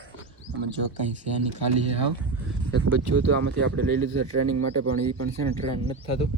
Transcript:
આમાં જો કંઈ છે નહીં, ખાલી છે હાવ. એક બચ્ચું હતું, આમાંથી આપણે લઈ લીધું છે ટ્રેનિંગ માટે, પણ એ પણ છે ને ટ્રેન નથી થતું.